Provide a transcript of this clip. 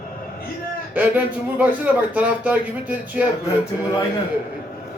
Erden Timur baksana bak taraftar gibi şey yapıyor. Erden Timur aynen.